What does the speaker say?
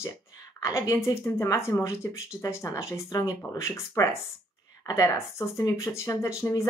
Ale więcej w tym temacie możecie przeczytać na naszej stronie Polish Express. A teraz, co z tymi przedświątecznymi